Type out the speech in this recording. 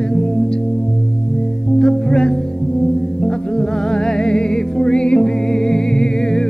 The breath of life revealed.